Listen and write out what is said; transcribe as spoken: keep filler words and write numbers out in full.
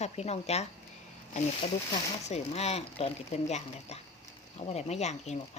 ค่ะพี่น้องจ้า อันนี้ปลาดุกค่ะเฮาซื้อมาตอนที่เพิ่นย่างแล้วจ้ะ เฮาบ่ได้มาย่างเองหรอกค่ะ.